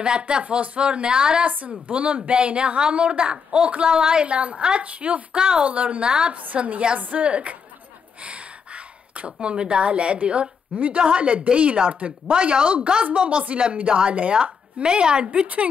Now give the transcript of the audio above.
Şerbette fosfor ne arasın? Bunun beyni hamurdan. Oklavayla aç yufka olur, ne yapsın yazık. Çok mu müdahale ediyor? Müdahale değil artık. Bayağı gaz bombasıyla müdahale ya. Meğer bütün